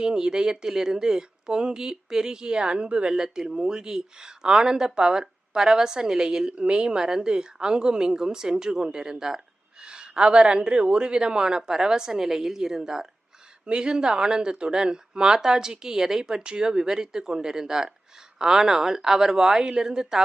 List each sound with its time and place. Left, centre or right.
0.0 s speech: centre